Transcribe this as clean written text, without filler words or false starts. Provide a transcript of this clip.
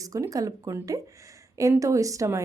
వేసుకొని కలుపుకుంటే ఎంతో ఇష్టమైన.